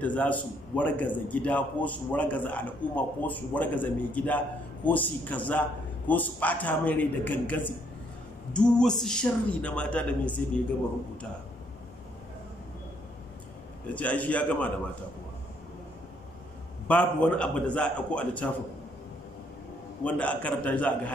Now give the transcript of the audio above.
Za su wargaza gida ko su wargaza al'umma ko su wargaza mai gida ko su kaza ko su ɓata mai rai da gangan. Duk wasu sharri na mata da mai sai da ya gama rubuta. Ya ce ai shi ya gama da mata, kuma babu wani abu da za a ɗauko a littafin wanda aka karanta za a ga.